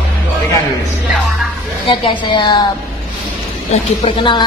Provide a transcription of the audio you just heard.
Ya guys, saya lagi perkenalan.